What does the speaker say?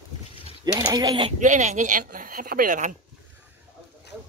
Dưới đây, đây, đây, dưới đây nè, nhẹ nhẹ, thấp thấp đây là Thành.